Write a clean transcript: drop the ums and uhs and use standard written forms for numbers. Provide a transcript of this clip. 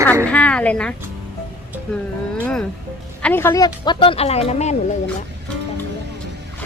1,500เลยนะ อันนี้เขาเรียกว่าต้นอะไรนะแม่หนูลืมแล้ว